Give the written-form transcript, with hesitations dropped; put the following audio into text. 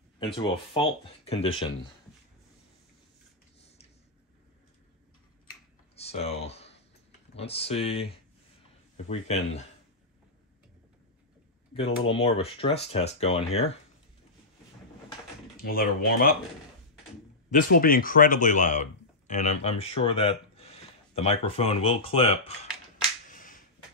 Into a fault condition. So let's see if we can get a little more of a stress test going here. We'll let her warm up. This will be incredibly loud, and I'm sure that the microphone will clip.